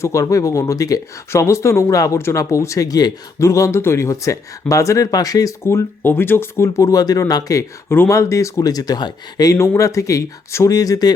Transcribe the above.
কর্ম এবং অন্যদিকে সমস্ত নোংরা আবর্জনা পৌঁছে গিয়ে দুর্গন্ধ তৈরি হচ্ছে। বাজারের পাশেই স্কুল, অভিযোগ স্কুল পড়ুয়াদেরও নাকে রুমাল দিয়ে স্কুলে যেতে হয়। এই নোংরা থেকেই ছড়িয়ে যেতে।